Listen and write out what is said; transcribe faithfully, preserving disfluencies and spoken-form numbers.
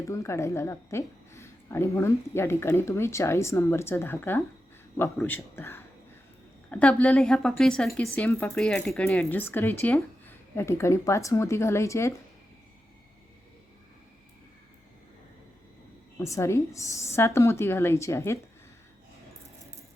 काढायला लागते आणि म्हणून या ठिकाणी तुम्ही चाळीस नंबरचा धागा वापरू शकता. आता आपल्याला ह्या पाकळीसारखी सेम पाकळी या ठिकाणी ॲडजस्ट करायची आहे. या ठिकाणी पाच मोती घालायचे आहेत, सॉरी सात मोती घालायचे आहेत.